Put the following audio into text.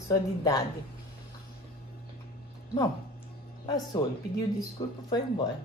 Pessoa de idade. Bom, passou, ele pediu desculpa e foi embora.